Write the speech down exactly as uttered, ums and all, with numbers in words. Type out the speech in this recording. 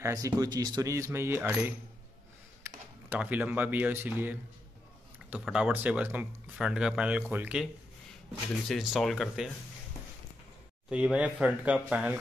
ऐसी कोई चीज़ तो नहीं जिसमें ये अड़े। काफ़ी लंबा भी है इसीलिए। तो फटाफट से बस हम फ्रंट का पैनल खोल के जल्दी से इंस्टॉल करते हैं। तो ये मैंने फ्रंट का पैनल।